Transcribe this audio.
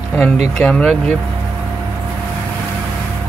And the camera grip.